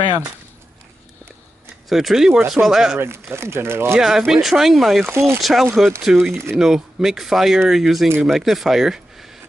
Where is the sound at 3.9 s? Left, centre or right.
Centre.